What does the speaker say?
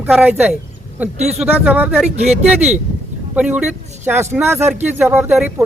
करायचं आहे, पण ती सुद्धा जबाबदारी घेते ती, पण एवढी शासनासारखी जबाबदारी.